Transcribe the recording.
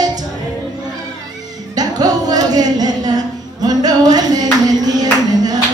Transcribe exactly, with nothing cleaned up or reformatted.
Dakowuogelela mondo wanene ni en ng'a.